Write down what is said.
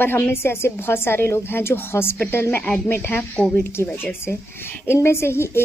पर हम में से ऐसे बहुत सारे लोग हैं जो हॉस्पिटल में एडमिट हैं कोविड की वजह से। इनमें से ही।